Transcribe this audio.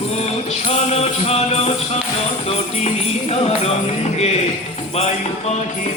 ছল ছল ছল তটিনী তরঙ্গে বায়ু বহে।